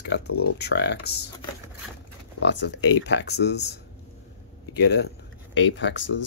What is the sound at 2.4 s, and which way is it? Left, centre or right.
Speech, left.